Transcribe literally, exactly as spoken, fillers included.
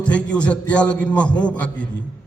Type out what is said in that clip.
થઈ ગયું છે, ત્યાં લગીનમાં હું બાકી રહ્યું?